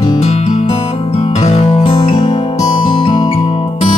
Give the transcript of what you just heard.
(no speech)